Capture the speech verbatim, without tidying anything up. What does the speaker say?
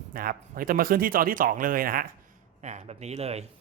นะครับมันก็จะมาขึ้นที่จอที่ สอง เลยนะฮะ อ่าแบบนี้เลย